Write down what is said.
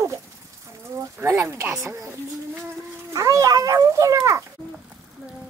Mana bisa? Ayo, mungkin apa?